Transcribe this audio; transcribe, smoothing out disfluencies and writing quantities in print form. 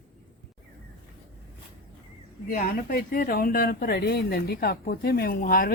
ఇది ఆనప అయితే round ఆనప ready అయిందండి. కాకపోతే మేము హార్వెస్ట్